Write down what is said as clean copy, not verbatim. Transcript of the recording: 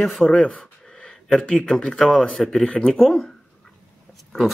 FRF RP комплектовалась переходником.